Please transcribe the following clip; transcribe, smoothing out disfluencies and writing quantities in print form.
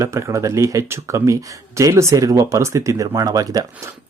ಪ್ರಕರಣದಲ್ಲಿ ಹೆಚ್ಚು ಕಮ್ಮಿ ಜೈಲು ಸೇರಿರುವ ಪರಿಸ್ಥಿತಿ ನಿರ್ಮಾಣವಾಗಿದೆ.